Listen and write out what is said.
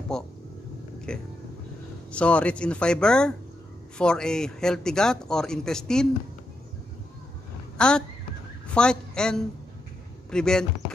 Po. Okay. So, rich in fiber for a healthy gut or intestine at fight and prevent.